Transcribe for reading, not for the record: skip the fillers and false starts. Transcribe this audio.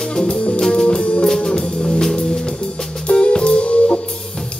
(no speech)